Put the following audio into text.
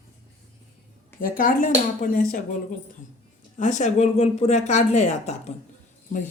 या काढल्या ना आपण अशा गोल गोल, अशा गोल गोल पुऱ्या काढल्या आता आपण. मग.